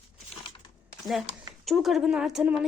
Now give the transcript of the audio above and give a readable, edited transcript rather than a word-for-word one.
Ne? Çabuk arabanın anahtarını bana.